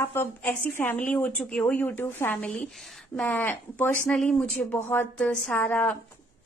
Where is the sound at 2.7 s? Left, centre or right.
Centre.